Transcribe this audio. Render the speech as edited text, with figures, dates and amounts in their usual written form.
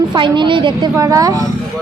Finally দেখতে পারা।